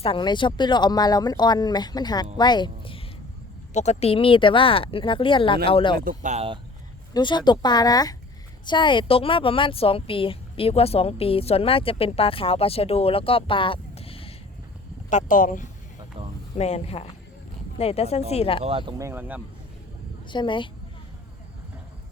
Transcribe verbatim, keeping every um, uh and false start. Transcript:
สั่งใน Shopee เราเอามาแล้วมันอ่อนไหมมันหักไว้ ปกติมีแต่ว่านักเรียนลักเอาแล้ว นั่งตกปลาเหรอ หนูชอบตกปลานะ ใช่ตกมาประมาณสองปี ปีกว่าสองปี ส่วนมากจะเป็นปลาขาวปลาชะโด แล้วก็ปลาปลาตอง ปลาตอง แมนค่ะไหนแต่สั้นสี่ละ เพราะว่าตรงแม่งละง่ำ ใช่ไหม